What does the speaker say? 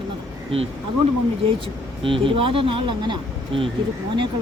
അതുകൊണ്ട് മോൻ വിജയിച്ചു. തിരുവാതിര നാളിൽ അങ്ങനെ മോനെ.